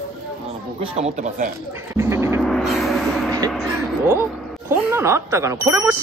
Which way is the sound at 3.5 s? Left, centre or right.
Centre.